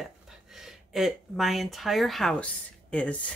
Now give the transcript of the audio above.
My entire house is